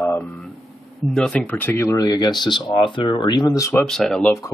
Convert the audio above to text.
Nothing particularly against this author or even this website. I love